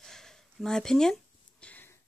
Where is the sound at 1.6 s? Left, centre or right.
Left.